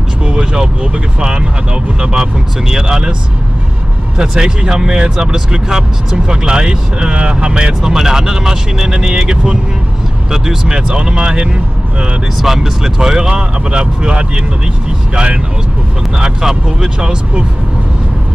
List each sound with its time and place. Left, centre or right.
0.3 s vehicle: right
1.2 s speech: right
4.2 s speech: centre
7.8 s speech: centre
12.4 s speech: centre
16.2 s speech: centre